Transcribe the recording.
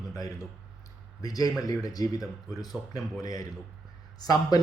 ഉണ്ടായിരുന്നു. വിജയ് മല്യയുടെ ജീവിതം ഒരു സ്വപ്നം പോലെയായിരുന്നു. സമ്പന്ന.